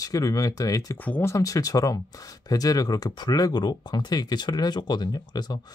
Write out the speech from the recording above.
시계로 유명했던 AT9037처럼 베젤을 그렇게 블랙으로 광택 있게 처리를 해줬거든요. 그래서